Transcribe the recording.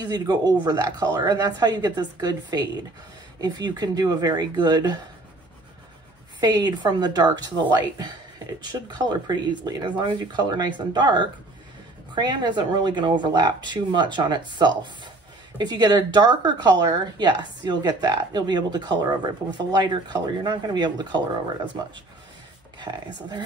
Easy to go over that color, and that's how you get this good fade. If you can do a very good fade from the dark to the light, it should color pretty easily. And as long as you color nice and dark, crayon isn't really going to overlap too much on itself. If you get a darker color, yes, you'll get that. You'll be able to color over it, but with a lighter color, you're not going to be able to color over it as much. Okay, so there.